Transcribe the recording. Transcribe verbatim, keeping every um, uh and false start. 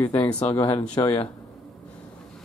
Few things, so I'll go ahead and show you.